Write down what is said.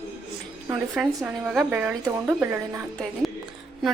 ನೋಡಿ ಫ್ರೆಂಡ್ಸ್, ನಾನಿವಾಗ ಬೆಳ್ಳುಳ್ಳಿ ತೊಗೊಂಡು ಬೆಳ್ಳುಳ್ಳಿನ ಹಾಕ್ತಾಯಿದ್ದೀನಿ. ನೋಡಿ.